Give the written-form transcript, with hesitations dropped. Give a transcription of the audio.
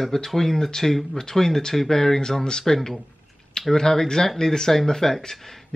Between the two bearings on the spindle. It would have exactly the same effect.